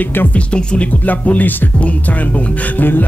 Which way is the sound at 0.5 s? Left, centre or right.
Centre.